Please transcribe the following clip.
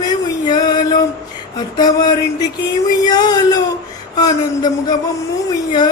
ఉయ్యాలో, అత్తవారింటికి ఉయ్యాలో, ఆనందముగా బొమ్ము.